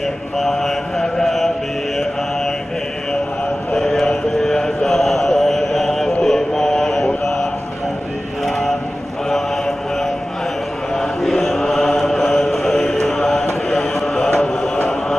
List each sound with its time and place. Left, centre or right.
0.4 s mantra: centre
4.0 s a sound: centre
6.2 s mantra: centre
8.5 s a sound: centre
11.0 s chant: centre
14.4 s mantra: centre